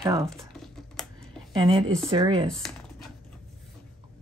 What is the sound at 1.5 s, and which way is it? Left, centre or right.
Speech, centre.